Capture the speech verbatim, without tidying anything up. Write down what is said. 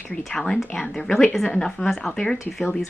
Security talent, and there really isn't enough of us out there to fill these.